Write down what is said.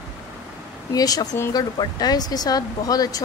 ये शफून का दुपट्टा है इसके साथ, बहुत अच्छा।